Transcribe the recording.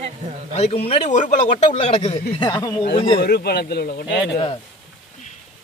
அதுக்கு முன்னாடி ஒரு பழ கொட்டை உள்ள கிடக்குது. ஒரு பழத்துல உள்ள கொட்டை.